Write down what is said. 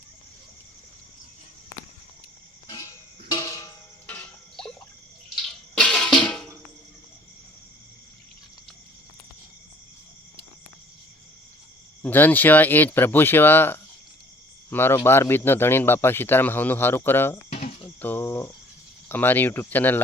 જનસેવા એ જ પ્રભુ સેવા. મારો 12 બીજનો ધણી બાપા સીતારામ હવનું સારું કરે. તો અમારી યુટ્યુબ ચેનલ.